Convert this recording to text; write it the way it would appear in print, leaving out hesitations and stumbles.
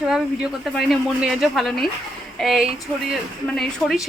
সেভাবে ভিডিও করতে পারিনি, মন মেজাজও ভালো নেই, এই শরীর মানে শরীর।